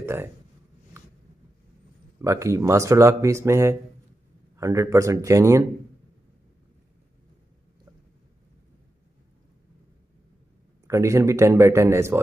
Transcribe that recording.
है। बाकी master lock भी इसमें है, 100% जेन्युइन। कंडीशन भी 10/10 है इस वॉच।